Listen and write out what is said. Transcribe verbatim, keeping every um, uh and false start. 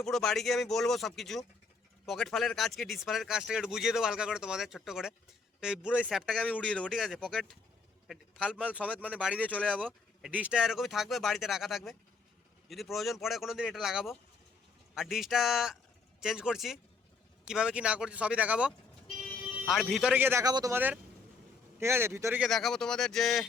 পুরো বাড়ি গিয়ে আমি বলবো সব কিছু, পকেট ফালের কাজ কি ডিস ফালের কাজটাকে একটু বুঝিয়ে দেবো হালকা করে তোমাদের ছোট্ট করে। তো এই পুরো এই স্যাপটাকে আমি উড়িয়ে দেবো, ঠিক আছে? পকেট ফাল মাল সমেত মানে বাড়ি নিয়ে চলে যাবো। ডিশটা এরকমই থাকবে, বাড়িতে রাখা থাকবে, যদি প্রয়োজন পড়ে কোনো দিন এটা লাগাবো। আর ডিশটা চেঞ্জ করছি, কীভাবে কি না করছি সবই দেখাবো। আর ভিতরে গিয়ে দেখাবো তোমাদের, ঠিক আছে? ভিতরে গিয়ে দেখাবো তোমাদের যে।